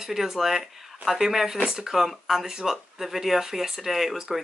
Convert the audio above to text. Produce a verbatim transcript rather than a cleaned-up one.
This video's late. I've been waiting for this to come, and this is what the video for yesterday was going